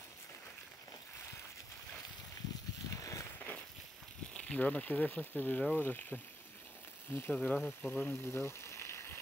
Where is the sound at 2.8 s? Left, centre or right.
Left.